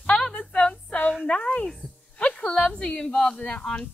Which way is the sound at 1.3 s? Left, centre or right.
Left.